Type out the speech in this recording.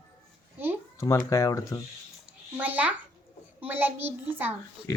हं? तुम्हाला काय आवडतं? मला बी इडलीच आवडते.